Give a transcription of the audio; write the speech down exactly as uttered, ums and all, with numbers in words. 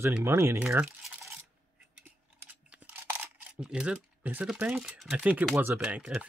There's any money in here. Is it? Is it a bank? I think it was a bank. I th-